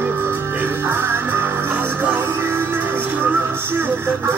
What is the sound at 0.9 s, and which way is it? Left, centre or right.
Music, right.